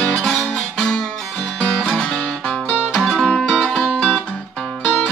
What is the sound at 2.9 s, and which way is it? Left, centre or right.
Music, centre.